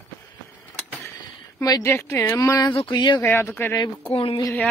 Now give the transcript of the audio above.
भाई देखते हैं, मैंने तो कही है याद करे कौन मेरे।